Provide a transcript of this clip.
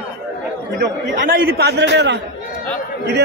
ఇది అన్న, ఇది పాత రేటేనా? ఇది?